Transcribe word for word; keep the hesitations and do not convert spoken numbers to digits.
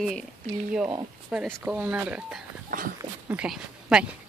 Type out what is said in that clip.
Y yo parezco una rata. Ok, bye.